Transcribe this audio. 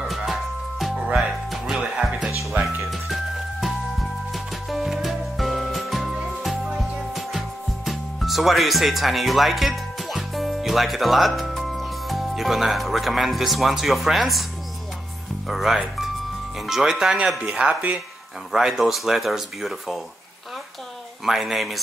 Alright, I'm really happy that you like it. So what do you say, Tanya? You like it? Yes. You like it a lot? Yes. You're gonna recommend this one to your friends? Yes. Alright. Enjoy, Tanya, be happy, and write those letters beautiful. Okay. My name is